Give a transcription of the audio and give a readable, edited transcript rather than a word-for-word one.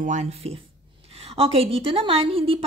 1/5. Okay, dito naman, hindi pa